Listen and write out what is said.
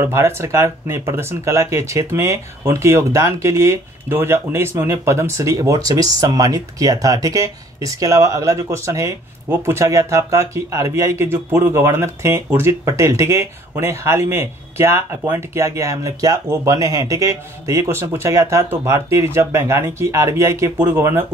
और भारत सरकार ने प्रदर्शन कला के क्षेत्र में उनके योगदान के लिए 2019 में उन्हें पद्मश्री अवार्ड से भी सम्मानित किया था। ठीक है, इसके अलावा अगला जो क्वेश्चन है वो पूछा गया था आपका कि आरबीआई के जो पूर्व गवर्नर थे उर्जित पटेल, ठीक है, उन्हें हाल ही में क्या अपॉइंट किया गया है, मतलब क्या वो बने हैं। ठीक है, तो ये क्वेश्चन पूछा गया था। तो भारतीय रिजर्व बैंक यानी कि आरबीआई के पूर्व गवर्नर